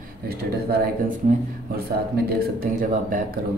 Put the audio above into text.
Status bar icons में। और साथ में देख सकते हैं कि जब आप बैक करोगे।